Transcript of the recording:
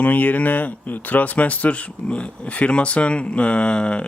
Bunun yerine Thrustmaster firmasının